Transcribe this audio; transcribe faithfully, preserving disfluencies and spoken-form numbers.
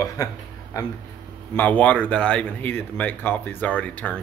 I'm my water that I even heated to make coffee is already turned.